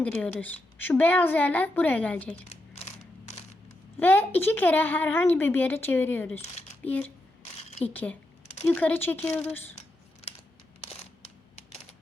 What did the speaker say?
İndiriyoruz. Şu beyaz yerler buraya gelecek. Ve iki kere herhangi bir yere çeviriyoruz. 1, 2. Yukarı çekiyoruz.